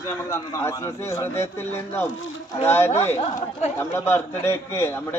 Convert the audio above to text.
ആശംസ ഹൃദയത്തിൽ നിന്നും, അതായത് നമ്മുടെ ബർത്ത്ഡേക്ക് നമ്മുടെ.